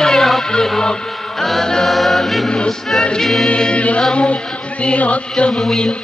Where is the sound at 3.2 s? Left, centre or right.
Centre.